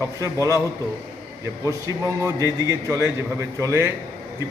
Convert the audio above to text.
সবসময় বলা হতো যে পশ্চিমবঙ্গ যেদিকে চলে, যেভাবে চলে।